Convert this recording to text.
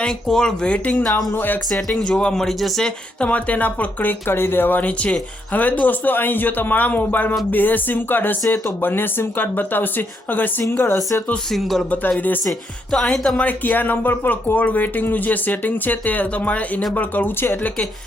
અહીં call waiting નામનું એક સેટિંગ જોવા મળી જશે. તમારે તેના પર ક્લિક કરી દેવાની છે. હવે દોસ્તો, અહીં જો તમારા મોબાઈલમાં બે સિમ કાર્ડ હશે તો બંને સિમ કાર્ડ બતાવશે, અગર સિંગલ હશે તો સિંગલ બતાવી દેશે. તો અહીં તમારે કયા નંબર પર કોલ વેઇટિંગનું જે સેટિંગ છે તે તમારે ઇનેબલ કરવું છે, એટલે કે.